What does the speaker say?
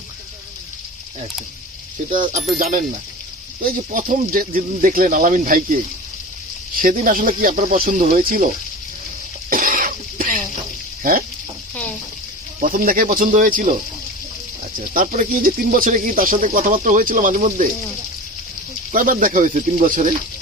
আচ্ছা, সেটা আপনি জানেন না। তো এই যে প্রথম যেদিন দেখলেন আলামিন ভাইকে, সেদিন আসলে কি আপনার পছন্দ হয়েছিল? হ্যাঁ, হ্যাঁ। প্রথম দেখাই পছন্দ হয়েছিল। আচ্ছা, তারপরে কি যে 3 বছরে কি তার সাথে কথাবার্তা হয়েছিল মাঝে মধ্যে? কয়বার দেখা হয়েছে 3 বছরে?